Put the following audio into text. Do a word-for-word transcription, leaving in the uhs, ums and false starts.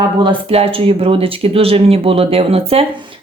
Була сплячої брунечки, дуже мені було дивно. Це.